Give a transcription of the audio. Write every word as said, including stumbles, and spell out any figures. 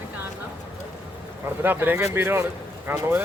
കാണണം. പടത്തിന്റെ അഭിനയം ഗംഭീരമാണ്. കാണുന്ന.